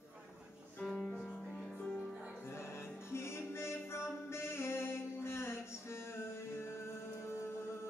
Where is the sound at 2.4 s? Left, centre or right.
Left.